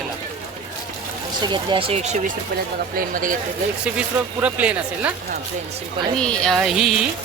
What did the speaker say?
असे घेतले, असे 120 रुपयाला आहेत बघा, प्लेनमध्ये घेतले. 120 रुपये पुरं प्लेन असेल ना? हां, प्लेन सिम्पल. आणि ही ही?